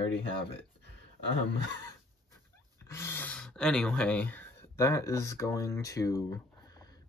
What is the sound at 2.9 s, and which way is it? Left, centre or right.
Speech, centre.